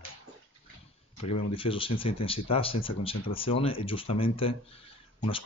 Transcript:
Perché abbiamo difeso senza intensità, senza concentrazione e giustamente una squadra.